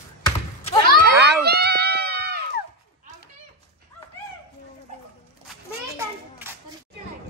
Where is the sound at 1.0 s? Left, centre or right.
Right.